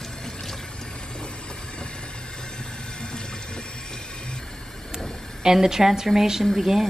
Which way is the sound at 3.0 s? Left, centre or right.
Left.